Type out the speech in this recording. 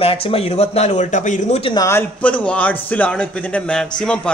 Maximum 24 volt. അപ്പോൾ 240 വാട്ട്സിലാണ് ഇപ്പോൾ ഇതിന്റെ മാക്സിമം.